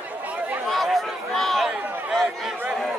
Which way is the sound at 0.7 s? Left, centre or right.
Centre.